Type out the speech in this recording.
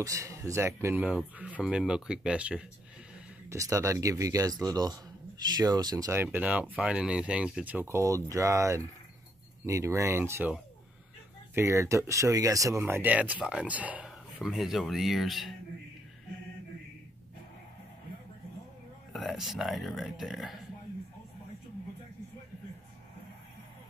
Zach Midmo from Midmo Creekmaster. Just thought I'd give you guys a little show since I ain't been out finding anything. It's been so cold, dry, and need to rain, so figured I'd show you guys some of my dad's finds from his over the years. That Snyder right there.